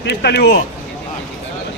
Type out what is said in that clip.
45.